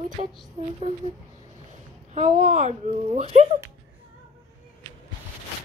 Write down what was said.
Touch them. How are you?